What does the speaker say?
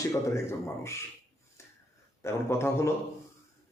মানসিকতার একজন মানুষ। এখন কথা হলো,